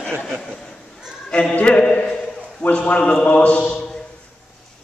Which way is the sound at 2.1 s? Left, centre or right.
Left.